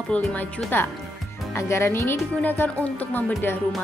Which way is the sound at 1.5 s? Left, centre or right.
Left.